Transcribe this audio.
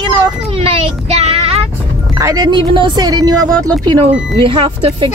You know, to make that. I didn't even know Sadie knew about Lupino. We have to fix.